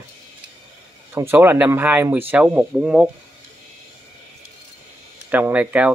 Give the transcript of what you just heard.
Thông số là 52 16 141. Tròng này cao.